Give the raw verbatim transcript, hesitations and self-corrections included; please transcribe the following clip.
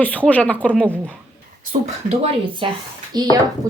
Схожа на кормову. Суп доварюється, і я.